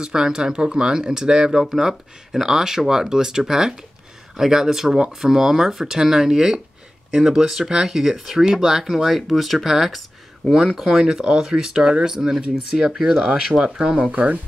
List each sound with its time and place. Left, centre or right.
0.0 s speech: centre